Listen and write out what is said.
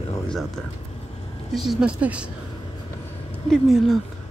Oh, he's out there. This is my space. Leave me alone.